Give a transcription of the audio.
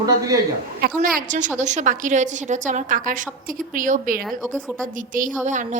এখনও একজন সদস্য বাকি রয়েছে, সেটা হচ্ছে আমার কাকার সব থেকে প্রিয় বেড়াল। ওকে ফোঁটা দিতেই হবে, আর নয়।